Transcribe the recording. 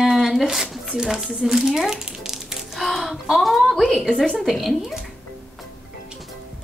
And let's see what else is in here. Oh, wait, is there something in here?